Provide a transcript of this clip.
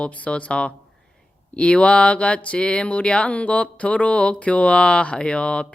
주옵소서. 이와 같이 무량겁토록 교화하여.